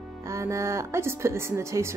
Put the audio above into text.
And I just put this in the toaster.